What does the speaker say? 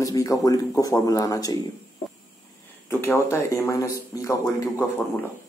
B का whole cube का formula आना चाहिए। तो क्या होता है a minus B का होल क्यूब का फॉर्मूला?